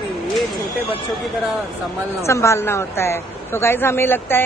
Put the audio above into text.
नहीं, ये छोटे बच्चों की तरह संभालना होता है। संभालना होता है। तो गाइज हमें लगता है।